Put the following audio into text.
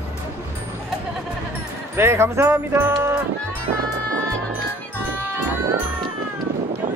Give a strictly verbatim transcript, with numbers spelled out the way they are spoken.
네, 감사합니다.